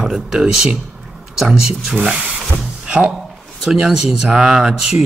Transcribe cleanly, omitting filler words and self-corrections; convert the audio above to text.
好的德性彰显出来。好，春阳省察去。